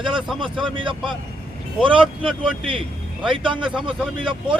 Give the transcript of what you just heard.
ప్రజల సమస్యల మీద పోరాడుతున్నటువంటి రైతాంగ సమస్యల మీద.